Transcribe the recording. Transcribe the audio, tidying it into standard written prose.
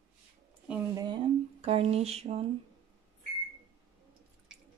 And then, carnation.